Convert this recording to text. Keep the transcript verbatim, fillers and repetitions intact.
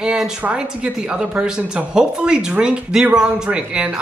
And trying to get the other person to hopefully drink the wrong drink. And